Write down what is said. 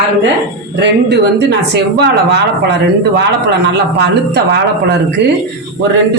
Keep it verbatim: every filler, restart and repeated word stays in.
பாருங்க, ரெண்டு வந்து நான் செவ்வாழை வாழைப்பழம், ரெண்டு வாழைப்பழம் நல்லா பழுத்த வாழைப்பழம் இருக்குது. ஒரு ரெண்டு.